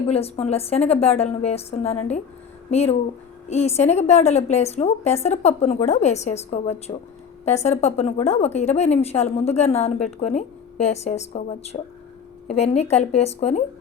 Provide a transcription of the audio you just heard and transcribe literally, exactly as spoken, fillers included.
Table స్పూన్ల శనగబేడలను వేస్తున్నానండి. మీరు ఈ శనగబేడల ప్లేస్లో పెసరపప్పును కూడా వేసేసుకోవచ్చు. పెసరపప్పును కూడా ఒక ఇరవై నిమిషాలు ముందుగా నానబెట్టుకొని వేసేసుకోవచ్చు. ఇవన్నీ కలిపేసుకొని.